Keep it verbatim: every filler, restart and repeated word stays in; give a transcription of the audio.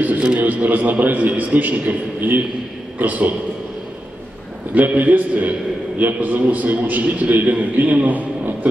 Во всем ее разнообразии источников и красот. Для приветствия я позову своего учредителя Елену Евгеньевну.